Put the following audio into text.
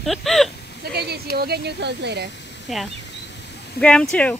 It's okay, JC. We'll get new clothes later. Yeah. Graham too.